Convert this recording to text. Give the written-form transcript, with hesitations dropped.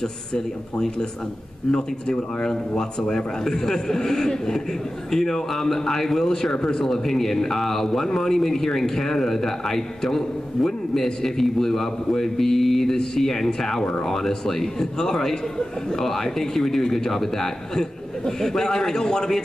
Just silly and pointless and nothing to do with Ireland whatsoever. And just, yeah. You know, I will share a personal opinion. One monument here in Canada that I wouldn't miss if he blew up would be the CN Tower, honestly. All right. Oh, I think he would do a good job at that. Well, I don't want to be a